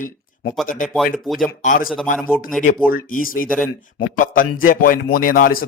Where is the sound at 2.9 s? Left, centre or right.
Left.